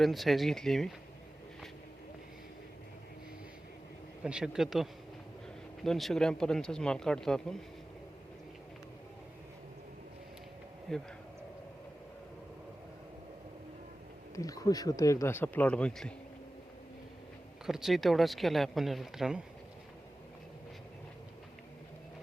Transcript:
Size घेतली मी, पण शक्यतो 200 ग्रॅमपर्यंतच माल काढतो आपण. हे दिल खुश होतं एकदा असा प्लॉट बघितले. खर्चही तेवढाच केला आहे आपण मित्रांनो.